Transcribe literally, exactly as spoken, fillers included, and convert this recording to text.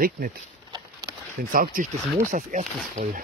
Regnet, dann saugt sich das Moos als erstes voll.